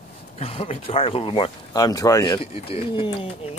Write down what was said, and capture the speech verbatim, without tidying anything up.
Let me try a little more. I'm trying it. You did.